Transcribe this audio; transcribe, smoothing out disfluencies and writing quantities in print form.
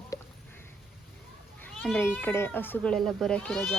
ಅಂದರೆ ಈ ಕಡೆ ಹಸುಗಳೆಲ್ಲ ಬರೋಕ್ಕಿರೋ ಜಾಗ.